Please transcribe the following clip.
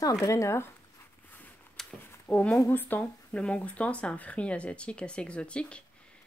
Un draineur au mangoustan. Le mangoustan, c'est un fruit asiatique assez exotique.